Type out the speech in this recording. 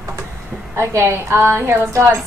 Okay, here, let's go.